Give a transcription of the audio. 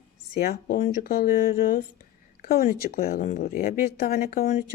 Siyah boncuk alıyoruz. Kavun içi koyalım buraya. Bir tane kavun içi.